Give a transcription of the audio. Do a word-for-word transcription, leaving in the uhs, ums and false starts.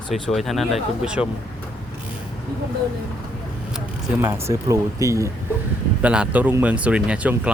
สวยๆทั้งนั้นเลยคุณผู้ชม ซื้อหมากซื้อพลูที่ ตลาดโต้รุ่งเมืองสุรินทร์ไงช่วงกลาง